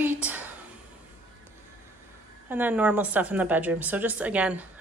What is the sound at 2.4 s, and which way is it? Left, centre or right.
A woman's voice, centre.